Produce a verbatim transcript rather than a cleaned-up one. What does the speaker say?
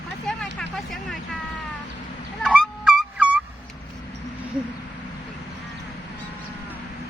ขอเสียงหน่อยค่ะ ขอเสียงหน่อยค่ะ ฮัลโหล เก่งมากค่ะ